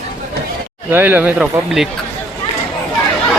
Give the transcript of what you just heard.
જોઈ લો મિત્રો પબ્લિક.